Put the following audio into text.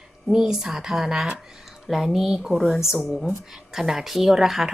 หนี้สาธารณะ และหนี้ครัวเรือนสูง ขณะที่ราคา